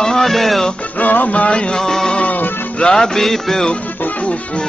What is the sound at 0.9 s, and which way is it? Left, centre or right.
Music, left.